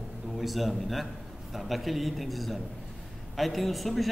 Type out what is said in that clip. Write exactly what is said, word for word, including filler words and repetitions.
do exame, né? Tá, daquele item de exame. Aí tem o